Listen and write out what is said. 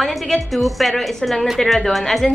I wanted to get two, pero isa lang natira doon. As in,